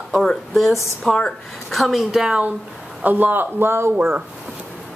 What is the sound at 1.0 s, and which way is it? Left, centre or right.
A woman's voice, centre.